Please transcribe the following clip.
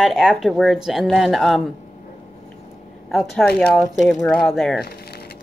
Afterwards, and then I'll tell y'all if they were all there.